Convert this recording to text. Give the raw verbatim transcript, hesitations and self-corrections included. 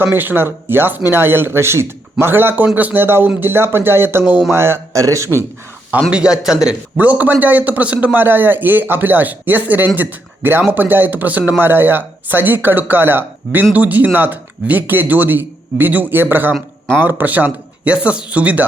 Commissioner Yasmina L Rasheed, മഹിളാ കോൺഗ്രസ് നേതാവും ജില്ലാ പഞ്ചായത്ത് അംഗവുമായ രശ്മി അംബിക ചന്ദ്രൻ, ബ്ലോക്ക് പഞ്ചായത്ത് പ്രസിഡന്റുമാരായ എ അഭിലാഷ്, എസ് രഞ്ജിത്ത്, ഗ്രാമപഞ്ചായത്ത് പ്രസിഡന്റുമാരായ Saji Kadukkala, Bindu G Nath, V K Jyothi, Biju Abraham, R Prashant, S S Suvidha.